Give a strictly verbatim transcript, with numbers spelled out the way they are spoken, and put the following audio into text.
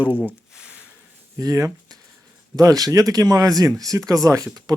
Рулон. Є. Далі, є такий магазин "Сітка Захід".